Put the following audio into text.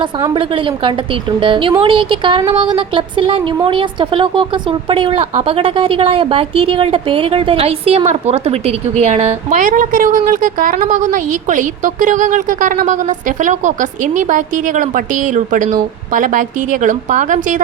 സാമ്പിളുകളിലും കണ്ടെത്തിയിട്ടുണ്ട്. ന്യൂമോണിയയ്ക്ക് കാരണമാകുന്ന ക്ലെബ്സില്ല pneumonia, staphylococcus ഉൾപ്പെടെയുള്ള അപകടകാരികളായ ബാക്ടീരിയകളുടെ പേരുകൾ വരെ ICMR പുറത്തുവിട്ടിരിക്കുകയാണ്. വയറിളക്ക രോഗങ്ങൾക്ക് കാരണമാകുന്ന ഈക്കോളി, ത്വക്ക് രോഗങ്ങൾക്ക് കാരണമാകുന്ന സ്റ്റെഫലോകോക്കസ് എന്നീ ബാക്ടീരിയകളും പട്ടികയിൽ ഉൾപ്പെടുന്നു. പല ബാക്ടീരിയകളും പാകം ചെയ്ത